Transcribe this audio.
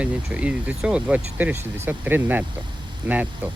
Нічого. І до цього 24,63 нетто. Нетто.